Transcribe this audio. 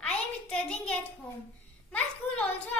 I am studying at home. My school also